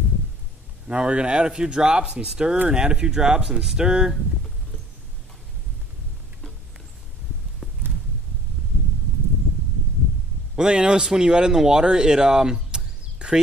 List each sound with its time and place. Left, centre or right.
0.8 s speech: right
7.6 s clip-clop: centre
10.5 s a man's voice: centre